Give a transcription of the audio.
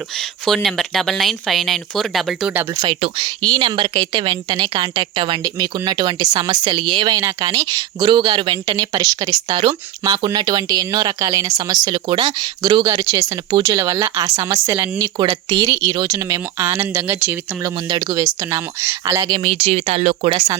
Phone number 9959422552. ఈ నెంబర్కి అయితే వెంటనే కాంటాక్ట్ అవ్వండి. మీకున్నటువంటి సమస్యలు ఏవైనా కానీ గురువుగారు వెంటనే పరిష్కరిస్తారు. మాకున్నటువంటి ఎన్నో రకాలైన సమస్యలు కూడా గురువుగారు చేసిన పూజల వల్ల ఆ సమస్యలన్నీ కూడా తీరి ఈ రోజున మేము ఆనందంగా జీవితంలో ముందడుగు వేస్తున్నాము. అలాగే మీ జీవితాల్లో కూడా.